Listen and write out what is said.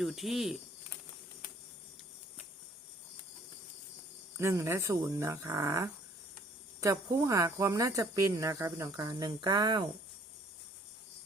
อยู่ที่1และ0นะคะ จับคู่หาความน่าจะเป็นนะคะพี่น้องคะ19